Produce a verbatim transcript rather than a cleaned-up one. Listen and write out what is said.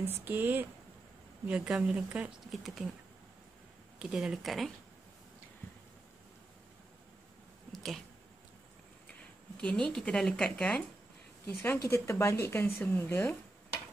Sikit biar gam dia lekat. Kita tengok. Okey, dia dah lekat eh. Okey. Okey, ni kita dah lekatkan. Okey, sekarang kita terbalikkan semula.